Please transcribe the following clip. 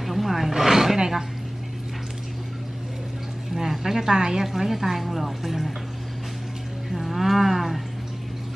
Đúng rồi, lột ở đây con. Nè, lấy cái tay á, lấy cái tay con lột bây giờ nè. Đó.